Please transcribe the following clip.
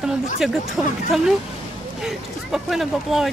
Поэтому будьте готовы к тому, что спокойно поплавать.